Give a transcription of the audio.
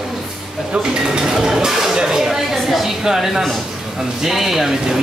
どこじゃねえや。石井君あれなの、JA やめて。